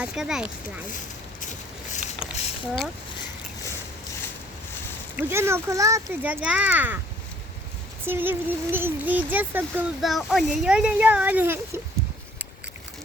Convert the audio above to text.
Arkadaşlar. Hop. Bugün okula atacak ha. Şimdi filmini izleyeceğiz okulda. Oley oley oley.